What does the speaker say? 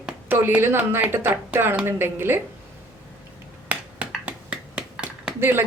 തൊലിയിൽ നന്നായിട്ട് തട്ടുകയാണെന്നുണ്ടെങ്കിൽ ഇത്.